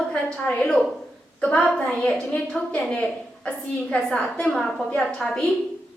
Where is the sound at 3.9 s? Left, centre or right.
Centre.